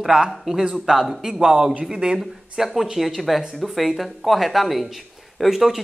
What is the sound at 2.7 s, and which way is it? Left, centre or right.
Speech, centre.